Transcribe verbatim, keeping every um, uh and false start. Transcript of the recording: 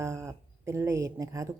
เป็นเลสนะคะทุก